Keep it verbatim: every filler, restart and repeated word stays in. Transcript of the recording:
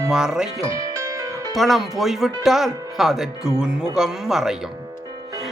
மறையும். பணம் போய்விட்டால் அதற்கு உன்முகம் மறையும்.